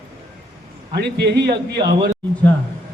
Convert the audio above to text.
आणि तेही अगदी आवर्जून.